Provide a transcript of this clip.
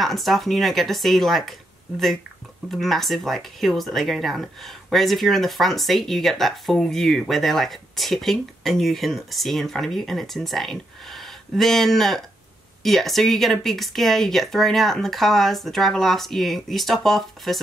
And stuff, and you don't get to see like the massive like hills that they go down. Whereas if you're in the front seat, you get that full view where they're like tipping and you can see in front of you, and it's insane. Then yeah, so you get a big scare, you get thrown out in the cars, the driver laughs at you, you stop off for some